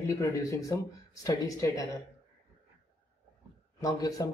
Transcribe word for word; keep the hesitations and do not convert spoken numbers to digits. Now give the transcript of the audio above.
Producing some steady state error. Now give some